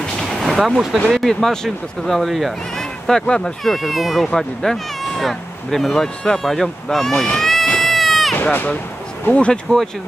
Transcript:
Потому что гремит машинка, сказал Илья. Так, ладно, все, сейчас будем уже уходить, да? Все, время 2 часа, пойдем домой. Ребята, кушать хочет.